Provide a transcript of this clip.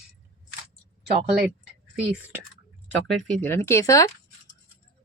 Chocolate feast, chocolate feast. आणि केसर.